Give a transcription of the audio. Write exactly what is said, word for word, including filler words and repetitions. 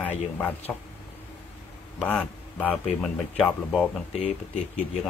យើងបានសុខបាទបើពេលមិនបញ្ចប់របបហ្នឹងទេប្រទេសជាតិយើង។